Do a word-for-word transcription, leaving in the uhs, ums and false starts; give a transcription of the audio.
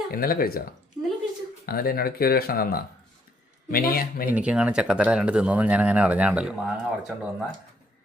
ഇന്നലെ കഴിച്ചോ? ഇന്നലെ കഴിച്ചു. എന്നിട്ട് എന്നോടൊക്കെ ഒരു കഷ്ണം തന്നാ മിനിയ മിനി എനിക്കെങ്ങാനും ചക്കത്തല രണ്ട് തിന്നു ഞാൻ അങ്ങനെ അറിഞ്ഞാണ്ടല്ലോ. മാങ്ങ പറിച്ചോണ്ട് വന്ന.